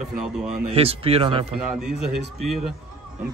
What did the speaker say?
Final do ano aí. Respira, né, pai? Finaliza, respira. Ano